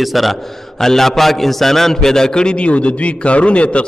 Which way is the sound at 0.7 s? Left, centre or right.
Centre.